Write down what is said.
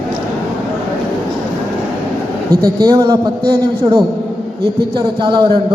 ಇತ್ತೆ ಕೇವಲ 10 ನಿಮಿಷಡು ಈ ಪಿಕ್ಚರ್ ಚಾಲವರೆಂಡು.